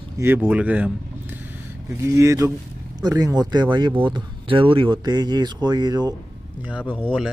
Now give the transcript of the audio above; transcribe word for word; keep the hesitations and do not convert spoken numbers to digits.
ये भूल गए हम, क्योंकि ये जो रिंग होते हैं भाई ये बहुत ज़रूरी होते हैं। ये इसको ये जो यहाँ पे होल है।